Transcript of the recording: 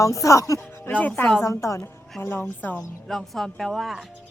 องซอม ไม่ใช่ต่างซอมต่อนะมาลองซอม ลองซอมแปลว่า